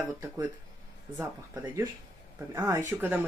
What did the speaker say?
Вот такой вот запах подойдешь. А, еще когда мы